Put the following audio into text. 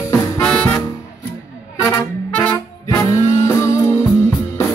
Down.